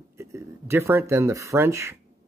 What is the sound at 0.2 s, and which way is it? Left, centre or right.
Speech, centre.